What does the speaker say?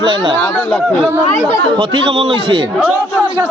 না। ক্ষতি কেমন হয়েছে?